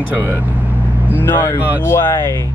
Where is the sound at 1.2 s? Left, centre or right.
Left.